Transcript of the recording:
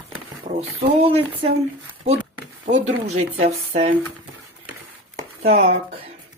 Просолиться, подружиться все. Так.